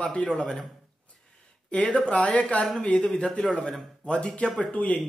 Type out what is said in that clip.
പാർട്ടിയിലുള്ളവനും ഏത് പ്രായക്കാരനും ഏത് വിധത്തിലുള്ളവനും വധിക്കപ്പെട്ടു.